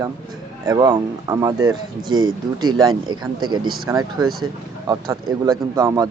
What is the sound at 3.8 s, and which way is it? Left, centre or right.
Speech, centre.